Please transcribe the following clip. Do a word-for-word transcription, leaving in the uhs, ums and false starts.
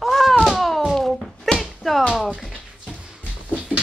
Oh, big dog.